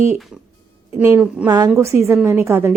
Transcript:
నేను mango season అనే కాదండి.